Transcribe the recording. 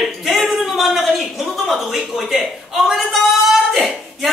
テーブルの真ん中にこのトマトを1個置いて、おめでとうって。